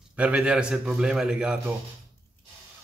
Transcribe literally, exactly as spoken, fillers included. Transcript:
Per vedere se il problema è legato.